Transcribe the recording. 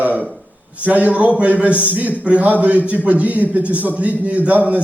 Вся Європа і весь світ пригадують ті події 500-літньої давності.